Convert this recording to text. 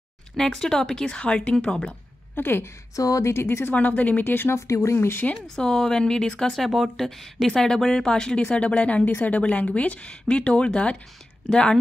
Next topic is halting problem. Okay, so this is one of the limitation of Turing machine. So when we discussed about decidable, partially decidable and undecidable language, we told that the